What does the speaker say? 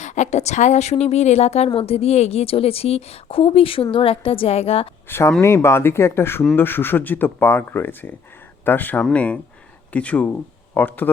একটা ছায়া সুনিবিড় এলাকার মধ্যে দিয়ে এগিয়ে চলেছি। খুবই সুন্দর একটা জায়গা। সামনেই বাঁদিকে একটা সুন্দর সুসজ্জিত পার্ক রয়েছে। তার সামনে কিছু অর্থ।